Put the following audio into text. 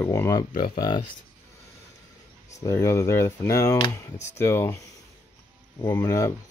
Warm up real fast. So there you go, they're there for now. It's still warming up.